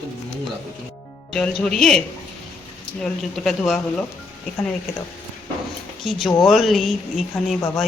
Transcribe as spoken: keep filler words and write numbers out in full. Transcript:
নোংরা প্রচুর। জল ঝরিয়ে জল জুতোটা ধোয়া হলো, এখানে রেখে দাও। কি জল এই এখানে বাবা।